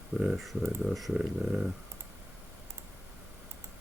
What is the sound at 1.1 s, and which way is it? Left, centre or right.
Speech, centre.